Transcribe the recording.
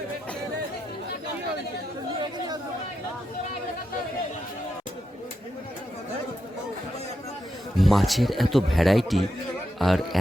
মাছের এত ভ্যারাইটি আর।